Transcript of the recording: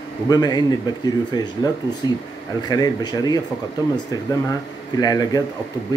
وبما أن البكتيريوفاج لا تصيب الخلايا البشرية فقد تم استخدامها في العلاجات الطبية.